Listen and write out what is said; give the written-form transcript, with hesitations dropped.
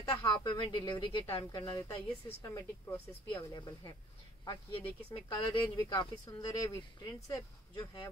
Half payment delivery के time करना रहता है। ये सिस्टमेटिक प्रोसेस भी अवेलेबल है। बाकी ये देखिए इसमें कलर रेंज भी काफी सुंदर है, विद प्रिंट्स जो है।